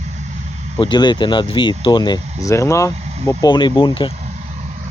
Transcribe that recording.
Поділити на 2 тони зерна, бо повний бункер.